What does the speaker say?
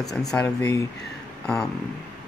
Inside of the